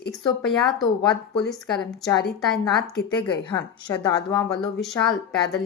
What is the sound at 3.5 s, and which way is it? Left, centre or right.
A woman's voice, centre.